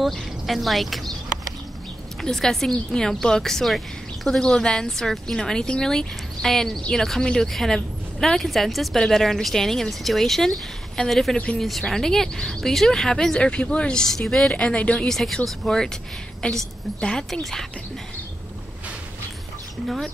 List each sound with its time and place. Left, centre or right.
0.0 s speech: centre
2.2 s speech: centre
4.4 s speech: centre
11.3 s speech: centre
11.6 s speech: centre
14.5 s speech: centre